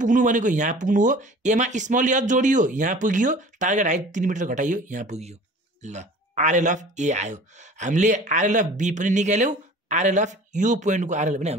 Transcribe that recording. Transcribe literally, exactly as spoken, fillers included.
पुग्नु भनेको यहाँ पुग्नु हो। एमा स्मल एच जोडियो, यहाँ पुगियो। टार्गेट हाइट तिन मिटर घटाइयो, यहाँ पुगियो। ल, आरएल अफ ए आयो। हामीले RL of be पनि निकाल्यौँ, आरएल अफ यो पोइन्टको आरएल पनि।